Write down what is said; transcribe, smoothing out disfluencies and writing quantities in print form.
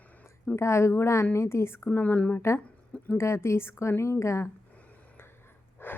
ఇంకా అవి కూడా అన్నీ తీసుకున్నాం అనమాట. ఇంకా తీసుకొని ఇంకా.